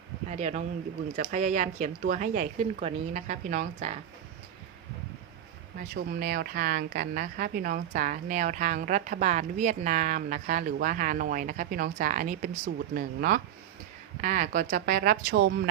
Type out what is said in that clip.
เดี๋ยวน้องบึงจะพยายามเขียนตัวให้ใหญ่ขึ้นกว่านี้นะคะ พี่น้องจ๋า มาชมแนวทางกันนะคะ พี่น้องจ๋าแนวทางรัฐบาลเวียดนามนะคะ หรือว่าฮานอยนะคะ พี่น้องจ๋าอันนี้เป็นสูตรหนึ่งเนาะ ก่อนจะไปรับชม